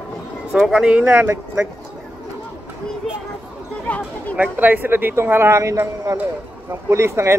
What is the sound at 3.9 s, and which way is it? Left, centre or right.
Speech, centre.